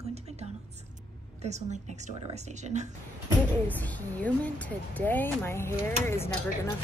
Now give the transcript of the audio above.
Going to McDonald's. There's one like next door to our station. It is humid today. My hair is never gonna